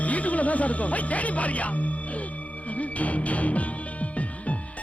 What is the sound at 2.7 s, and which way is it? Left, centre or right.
Music, left.